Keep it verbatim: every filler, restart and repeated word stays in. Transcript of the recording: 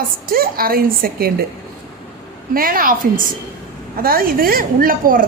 First, அரை inch second, மேலே half inch. அதாவது இது உள்ளே போகிறது.